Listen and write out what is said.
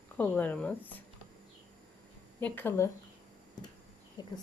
Kollarımız yakalı. Yakası.